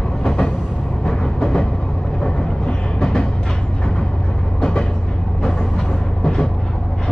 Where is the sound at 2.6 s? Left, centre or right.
Left.